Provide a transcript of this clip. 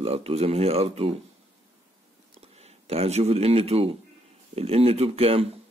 ال R2 زي ما هي R2. تعال نشوف ال N2. ال N2 بكام؟